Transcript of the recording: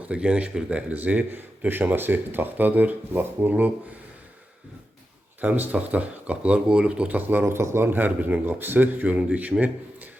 Geniş bir dəhlizi, döşəməsi taxtadır, lak vurulub. Təmiz taxta qapılar qoyulubdur otaqlara. Otaqların hər birinin qapısı göründüyü kimi.